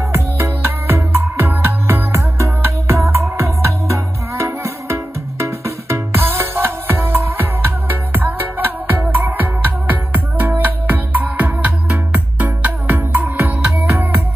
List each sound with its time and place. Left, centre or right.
0.1 s music: right